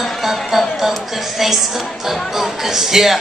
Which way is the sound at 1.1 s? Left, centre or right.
Centre.